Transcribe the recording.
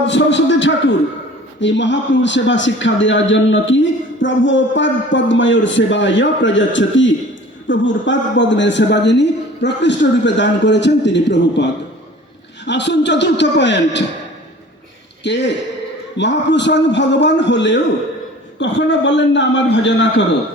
সরস্বতী ঠাকুর এই মহাপ্রভুর সেবা শিক্ষা দেওয়ার জন্য কি প্রভু পাদ পদ্ময়ের সেবা প্রযচ্ছতি, প্রভুর পাদ পদ্মের সেবা যিনি প্রকৃষ্ট রূপে দান করেছেন তিনি প্রভুপাদ। আসুন চতুর্থ পয়েন্ট, কে মহাপ্রভু স্বয়ং ভগবান হলেও কখনো বলেন না আমার ভজনা করো।